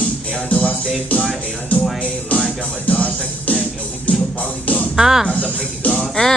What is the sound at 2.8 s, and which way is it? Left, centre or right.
Music, left.